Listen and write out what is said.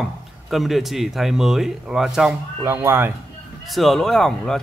Cần một địa chỉ thay mới loa trong, loa ngoài. Sửa lỗi hỏng loa.